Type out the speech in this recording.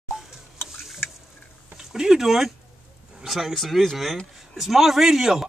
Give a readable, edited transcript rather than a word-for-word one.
What are you doing? I'm trying to get some music, man. It's my radio.